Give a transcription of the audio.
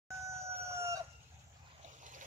(no speech)